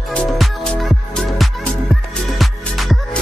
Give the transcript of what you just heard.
(no speech)